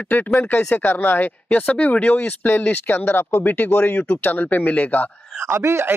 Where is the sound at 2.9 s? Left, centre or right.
Left.